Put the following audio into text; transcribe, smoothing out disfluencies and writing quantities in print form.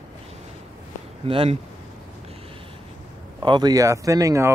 And then all the thinning